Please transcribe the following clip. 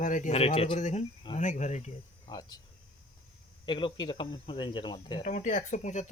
Variety আছে, ভালো করে দেখুন, অনেক ভ্যারাইটি আছে। আচ্ছা, এগুলো কীরকম রেঞ্জের মধ্যে? মোটামুটি 175।